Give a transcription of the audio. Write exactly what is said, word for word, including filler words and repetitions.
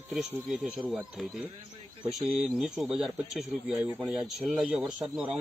ત્રીસ રૂપિયાથી શરૂઆત થઈ હતી, પછી નીચું બજાર પચીસ રૂપિયા આવ્યું, પણ આ છેલ્લા જે વરસાદનો રાઉન્ડ.